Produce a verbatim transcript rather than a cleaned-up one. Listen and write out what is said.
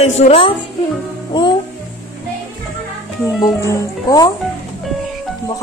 Surat. Oh. Bugong ko. Baka.